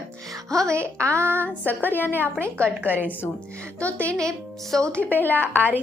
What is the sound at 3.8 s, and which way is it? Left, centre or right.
Speech, left.